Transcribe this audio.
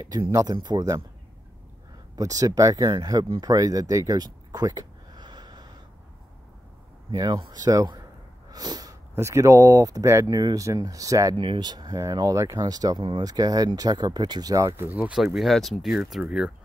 Do nothing for them but sit back there and hope and pray that they go quick. You know, so let's get all off the bad news and sad news and all that kind of stuff, and let's go ahead and check our pictures out, because it looks like we had some deer through here.